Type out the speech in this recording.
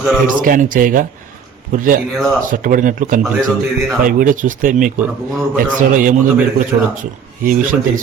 Head scanning చేయగా పుర్రె చుట్టబడినట్లు కనిపించింది. పై video చూస్తే మీకు ఎక్స్రేలో ఏముందో మీరు కూడా చూడొచ్చు. ఈ విషయం తెలుసు.